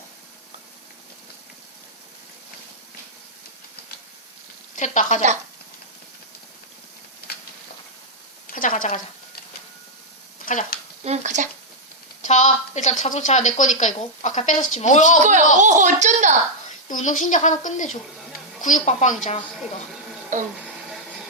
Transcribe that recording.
됐다, 가자. 됐다. 가자, 가자, 가자. 가자. 응, 가자. 자, 일단 자동차 내 거니까 이거. 아까 뺏었지 뭐. 뭐야, 거야. 오, 어쩐다. 이 운동신경 하나 끝내줘. 근육 빵빵이잖아, 이거. 응.